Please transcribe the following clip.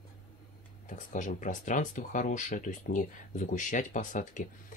Так скажем, пространство хорошее, то есть не загущать посадки.